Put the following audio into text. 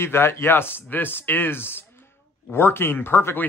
That yes, this is working perfectly.